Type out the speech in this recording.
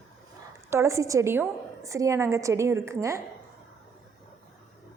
துளசி செடியும் சிறியானங்க செடியும் இருக்குங்க.